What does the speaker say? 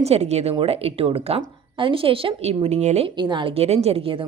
ചെറുകിയതും കൂടെ ഇട്ട് കൊടുക്കാം. അതിനുശേഷം ഈ മുരിങ്ങയിലയും ഈ നാളികേരം ചെറുകിയതും.